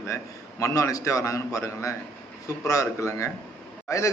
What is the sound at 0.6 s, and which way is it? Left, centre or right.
A man's voice, left.